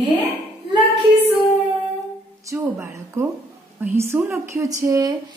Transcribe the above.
લખીશું. જો બાળકો, અહીં શું લખ્યું છે?